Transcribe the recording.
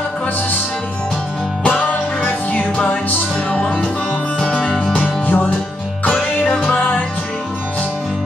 Across the sea, wonder if you might spill one thought for me. You're the queen of my dreams.